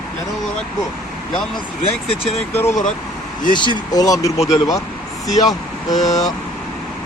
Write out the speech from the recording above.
Genel olarak bu. Yalnız renk seçenekleri olarak yeşil olan bir modeli var. Siyah.